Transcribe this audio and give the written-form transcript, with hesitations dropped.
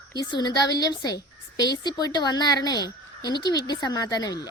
ഈ സുനിത വില്യംസേ സ്പേസിൽ പോയിട്ട് വന്ന കാരണമേ എനിക്ക് വീട്ടിൽ സമാധാനമില്ല.